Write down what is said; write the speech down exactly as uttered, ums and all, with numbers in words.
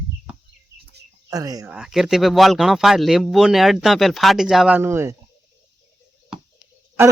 અરે વાહ કીર્તિભાઈ, બોલ ઘણો ફાટ, લીંબુ ને અડતા પેલા ફાટી જવાનું હે.